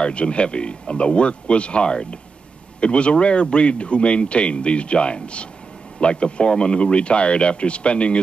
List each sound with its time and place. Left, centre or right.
0.0 s speech: left